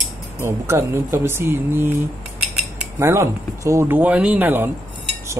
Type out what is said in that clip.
Oh, bukan, ini bukan besi, ini nylon. So dua ini nylon.